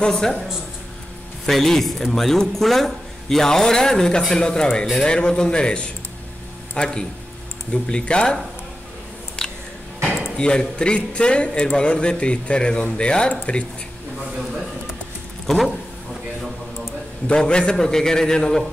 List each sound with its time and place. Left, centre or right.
0.0 s a man's voice: centre
1.4 s a man's voice: centre
10.3 s a man's voice: centre
15.4 s a sound: centre
17.3 s a man's voice: centre